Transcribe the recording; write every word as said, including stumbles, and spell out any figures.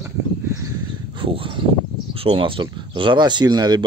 Фух. Что у нас тут? Жара сильная, ребята.